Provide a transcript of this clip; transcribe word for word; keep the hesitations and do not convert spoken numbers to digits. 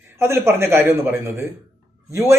അതിൽ പറഞ്ഞ കാര്യം എന്ന് പറയുന്നത്, യു.